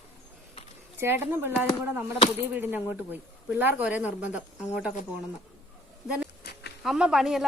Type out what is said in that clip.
ചേട്ടനും പിള്ളേരും കൂടെ നമ്മുടെ പുതിയ വീടിന്റെ അങ്ങോട്ട് പോയി. പിള്ളേർക്ക് ഒരേ നിർബന്ധം അങ്ങോട്ടൊക്കെ പോകണമെന്ന്. ഇതന്നെ അമ്മ പണിയെല്ലാം.